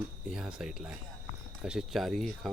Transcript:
ह्या साईडला आहे. असे चारही खांब.